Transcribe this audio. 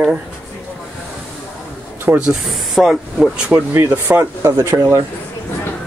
Towards the front, which would be the front of the trailer.